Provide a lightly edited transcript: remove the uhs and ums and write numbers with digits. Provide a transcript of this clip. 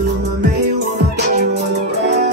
My main one, I thought you were the